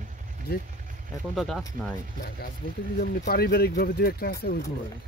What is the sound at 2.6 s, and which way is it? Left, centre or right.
Speech, left.